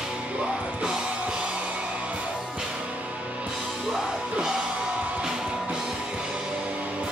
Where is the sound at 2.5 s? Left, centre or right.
Centre.